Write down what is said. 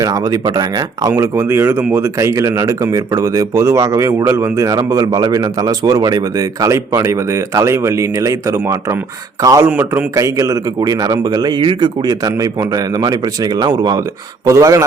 அவதிப்படுறாங்க. அவங்களுக்கு வந்து எழுதும்போது கைகளில் நடுக்கம் ஏற்படுவது, பொதுவாகவே உடல் வந்து நரம்புகள் பலவீனத்தால் சோர்வடைவது, களைப்பு அடைவது, தலைவலி, நிலை தடுமாற்றம், கால் மற்றும் கைகள் இருக்கக்கூடிய நரம்புகளில் இழுக்கக்கூடிய தன்மை போன்ற இந்த மாதிரி பிரச்சனைகள்லாம் உருவாகுது. பொதுவாக.